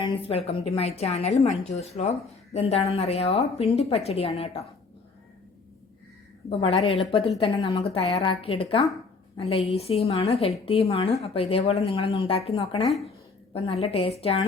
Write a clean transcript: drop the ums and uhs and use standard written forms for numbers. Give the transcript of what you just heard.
Friends, welcome to my channel Manju's vlog. ഇതെന്താണെന്നറിയാമോ? പിണ്ടി പച്ചടിയാണ് കേട്ടോ. അപ്പോൾ വളരെ എളുപ്പത്തിൽ തന്നെ നമുക്ക് തയ്യാറാക്കിയെടുക്കാം. നല്ല ഈസിയുമാണ്, ഹെൽത്തിയുമാണ്. അപ്പോൾ ഇതേപോലെ നിങ്ങളൊന്ന് ഉണ്ടാക്കി നോക്കണേ. അപ്പോൾ നല്ല ടേസ്റ്റാണ്.